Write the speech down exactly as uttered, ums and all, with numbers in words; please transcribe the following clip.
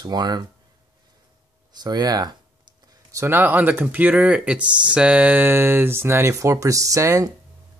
Warm. So yeah. So now on the computer it says ninety-four percent.